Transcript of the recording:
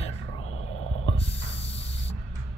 Perros.